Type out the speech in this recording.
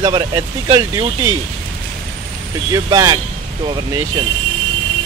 Our ethical duty to give back to our nation.